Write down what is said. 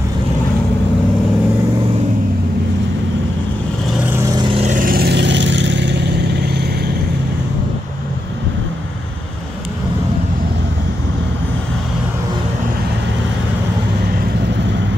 (no speech)